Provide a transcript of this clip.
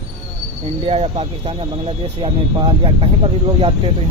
India या पाकिस्तान या बांग्लादेश या नेपाल या कहीं पर भी लोग जाते हैं तो।